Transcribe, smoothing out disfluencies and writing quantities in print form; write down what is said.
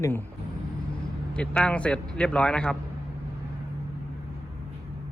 1 ติดตั้งเสร็จเรียบร้อยนะครับ